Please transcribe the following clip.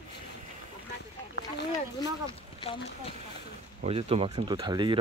누나가 나무까지 갔어. 어제 또 막상 또 달리기를.